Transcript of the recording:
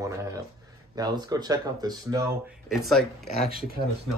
Want to have. Now let's go check out the snow. It's like actually kind of snowing.